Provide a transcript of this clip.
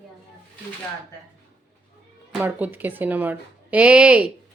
तू क्या आता है? ಮಾಡು, ಕೂತ್ಕೆಸಿನ ಮಾಡು. ಏಯ್.